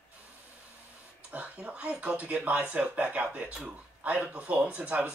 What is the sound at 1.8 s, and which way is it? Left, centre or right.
Speech, right.